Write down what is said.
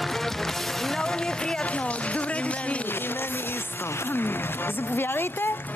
Много ми е приятно. Добре дошли. И мен исто. Заповядайте.